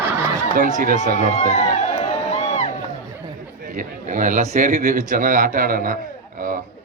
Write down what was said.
ಇಷ್ಟೊಂದು ಸೀರಿಯಸ್ ಆಗಿ ನೋಡ್ತಾ ಇದ್ದೀರಾ? ಏನೋ ಎಲ್ಲ ಸೇರಿದ್ದೀವಿ, ಚೆನ್ನಾಗಿ ಆಟ ಆಡೋಣ.